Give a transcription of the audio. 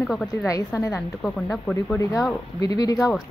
ఒకటి రైస్ అనేది అంటుకోకుండా పొడి పొడిగా విడివిడిగా వస్తుంది.